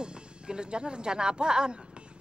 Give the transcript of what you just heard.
Bikin rencana, rencana apaan?